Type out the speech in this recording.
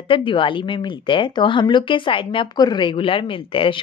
दिवाली में मिलते हैं, तो हम लोग के साइड में आपको रेगुलर मिलते हैं।